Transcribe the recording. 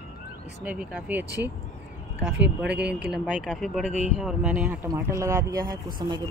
इसमें भी काफ़ी अच्छी, काफ़ी बढ़ गई, इनकी लंबाई काफ़ी बढ़ गई है। और मैंने यहाँ टमाटर लगा दिया है, कुछ समय के।